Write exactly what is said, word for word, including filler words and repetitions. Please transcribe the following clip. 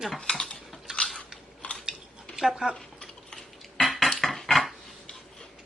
แซ่บครับ